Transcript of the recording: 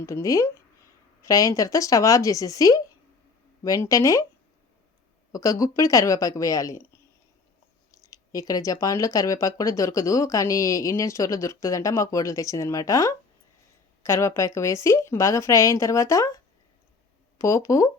ఉంటుంది. ఫ్రై అయిన తర్వాత స్టవ్ ఆఫ్ చేసేసి వెంటనే ఒక గుప్పెడు కరివేపాకు వేయాలి. ఇక్కడ జపాన్లో కరివేపాకు కూడా దొరకదు, కానీ ఇండియన్ స్టోర్లో దొరుకుతుందంట. మాకు హోటల్ తెచ్చిందనమాట. కరివేపాకు వేసి బాగా ఫ్రై అయిన తర్వాత పోపు.